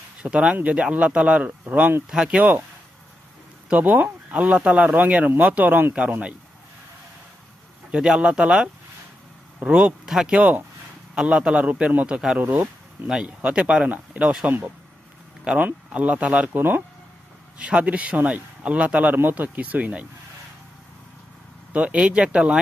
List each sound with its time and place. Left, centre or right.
0.2 s a man's voice: centre
2.0 s a man's voice: centre
3.7 s a man's voice: right
7.9 s a man's voice: centre
12.4 s speech: right
15.5 s speech: right
16.6 s speech: right
17.6 s speech: centre
21.7 s a man's voice: centre